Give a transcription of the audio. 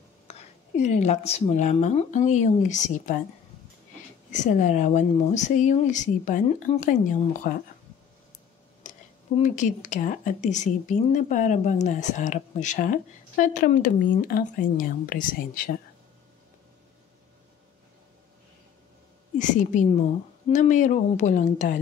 I-relax mo lamang ang iyong isipan. Isalarawan mo sa iyong isipan ang kanyang mukha. Pumikit ka at isipin na para bang nasa harap mo siya at ramdamin ang kanyang presensya. Isipin mo na mayroong pulang tali.